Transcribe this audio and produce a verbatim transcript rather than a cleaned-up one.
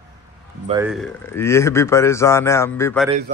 भाई ये भी परेशान है, हम भी परेशान।